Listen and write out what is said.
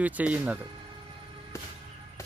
ചെയ്യുന്നത്.